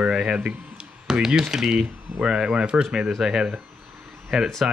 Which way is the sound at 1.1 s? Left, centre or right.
Right.